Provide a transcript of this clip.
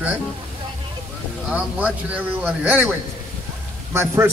Right? I'm watching every one of you. Anyways, my first.